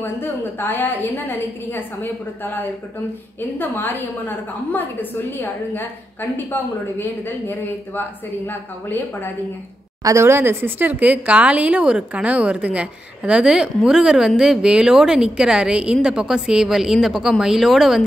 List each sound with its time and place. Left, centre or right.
0.0 s a woman's voice: left
6.3 s a woman's voice: left
10.0 s speech: right; by 18.0 s centre